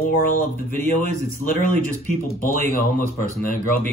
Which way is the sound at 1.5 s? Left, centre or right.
Left.